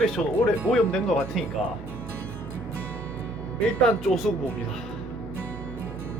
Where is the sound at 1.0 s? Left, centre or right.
Centre.